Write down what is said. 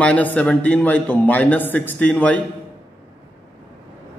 -17y तो -16y।